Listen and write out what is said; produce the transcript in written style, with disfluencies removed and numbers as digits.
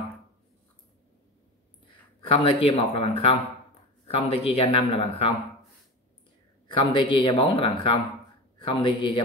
0 ta chia 1 là bằng 0, 0 ta chia cho 5 là bằng 0, 0 ta chia cho 4 là bằng 0, 0 ta chia cho.